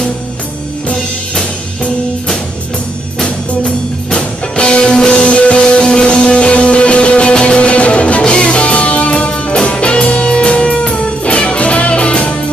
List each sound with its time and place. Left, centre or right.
3.2 s music: left